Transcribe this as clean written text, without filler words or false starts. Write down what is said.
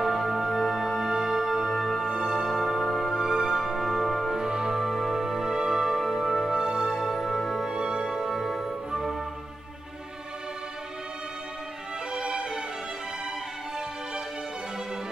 (no speech)